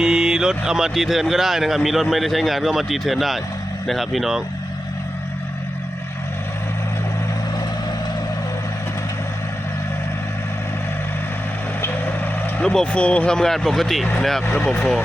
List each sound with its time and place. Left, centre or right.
0.0 s speech: centre
12.6 s speech: centre
14.7 s speech: centre